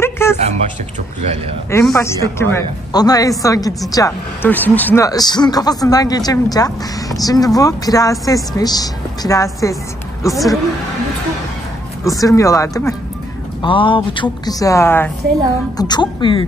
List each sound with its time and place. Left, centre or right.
0.0 s a sound: centre
1.7 s a man's voice: centre
12.0 s a man's voice: centre